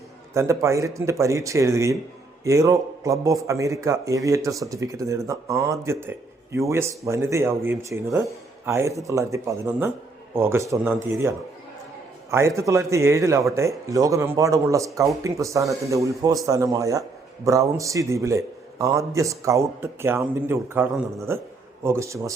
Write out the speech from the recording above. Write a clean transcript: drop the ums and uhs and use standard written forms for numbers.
തന്റെ പൈലറ്റിന്റെ പരീക്ഷ എഴുതുകയും Aero Club of America aviator certificate നേടുന്ന ആദ്യത്തെ US വനിതയാവുകയും ചെയ്യുന്നത് 1911 ഓഗസ്റ്റ് 1-ാം തീയതിയാണ്. 1907-ലാവട്ടെ ലോകമെമ്പാടുമുള്ള സ്കൗട്ടിംഗ് പ്രസ്ഥാനത്തിന്റെ ഉത്ഭവസ്ഥാനമായ ബ്രൗൺസി ദ്വീപിലെ ആദ്യ സ്കൗട്ട് ക്യാമ്പിന്റെ ഉദ്ഘാടനം നടന്നത് ഓഗസ്റ്റ് മാസം.